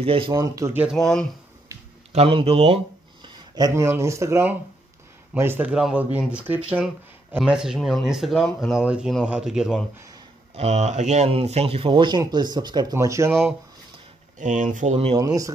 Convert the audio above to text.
You guys want to get one, comment below, add me on Instagram. My Instagram will be in description, and message me on Instagram and I'll let you know how to get one. Again, thank you for watching. Please subscribe to my channel and follow me on Instagram.